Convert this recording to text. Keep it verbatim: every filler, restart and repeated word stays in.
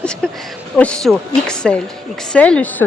Ось все, X L. X L, ось.